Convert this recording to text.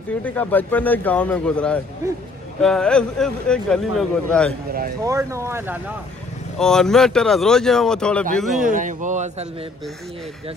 TT का बचपन एक गांव में गुजरा है, इस एक गली में गुजरा है। और मैं रोज है, वो थोड़ा बिजी है। वो असल में बिजी है।